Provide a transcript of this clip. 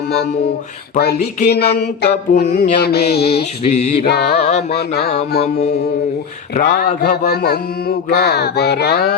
పలికినంత పుణ్యమే శ్రీరామనామము. రాఘవ మమ్ముగావరా.